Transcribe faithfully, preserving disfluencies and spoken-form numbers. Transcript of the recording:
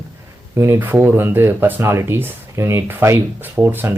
Unit four வந்து personalities, unit five sports and.